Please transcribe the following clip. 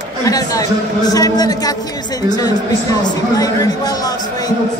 I don't know. Shame that Ngakia's injured because he played really well last week.